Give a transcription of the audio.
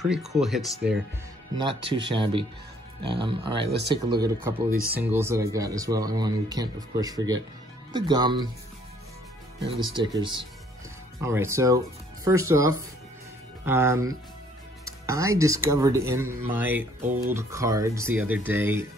Pretty cool hits there. Not too shabby. All right, let's take a look at a couple of these singles that I got as well. And we can't, of course, forget the gum and the stickers. All right, so first off, I discovered in my old cards the other day